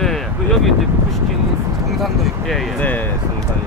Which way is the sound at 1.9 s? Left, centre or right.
Centre.